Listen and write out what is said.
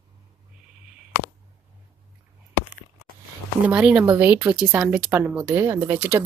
இந்த மாதிரி நம்ம வெயிட் வச்சு சாண்ட்விச் பண்ணும்போது அந்த வெஜிடபிள்.